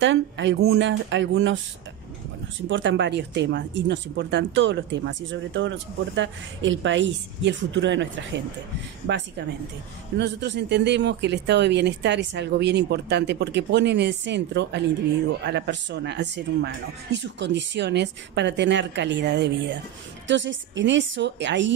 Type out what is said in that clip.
Nos importan varios temas y nos importan todos los temas y sobre todo nos importa el país y el futuro de nuestra gente, básicamente. Nosotros entendemos que el estado de bienestar es algo bien importante porque pone en el centro al individuo, a la persona, al ser humano y sus condiciones para tener calidad de vida. Entonces, en eso, ahí